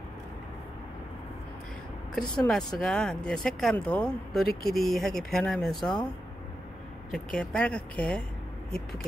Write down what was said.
크리스마스가 이제 색감도 노리끼리하게 변하면서 이렇게 빨갛게 이쁘게.